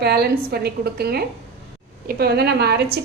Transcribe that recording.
Balance பண்ணி கொடுக்குங்க. இப்போ வந்து நம்ம அரைச்சி